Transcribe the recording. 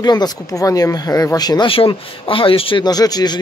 Wygląda z kupowaniem właśnie nasion. Aha, jeszcze jedna rzecz, jeżeli